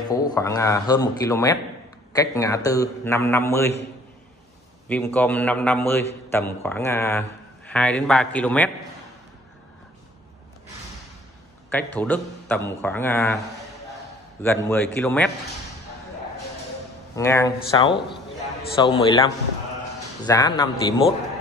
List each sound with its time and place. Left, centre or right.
0.1 s a man's voice: centre
4.8 s speech: centre
11.7 s speech: centre
14.4 s speech: centre
17.1 s a man's voice: centre
18.8 s a man's voice: centre